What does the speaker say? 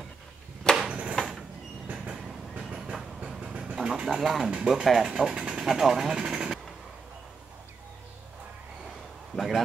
เอาน็อตด้านล่างเบอร์ 8เอาขันออกนะครับ หลังจากนั้น